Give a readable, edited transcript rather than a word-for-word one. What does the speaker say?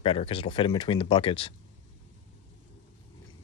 Better because it'll fit in between the buckets.